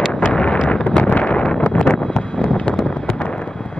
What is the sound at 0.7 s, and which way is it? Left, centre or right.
Wind noise, left.